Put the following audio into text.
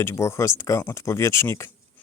Błahostka, odpowietrznik.